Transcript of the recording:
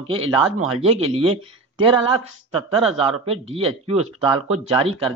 के इलाज मुआलजे के लिए 13,77,000 रुपये DHQ अस्पताल को जारी कर।